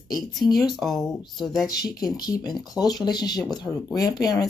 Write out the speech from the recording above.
18 years old so that she can keep in close relationship with her grandparents.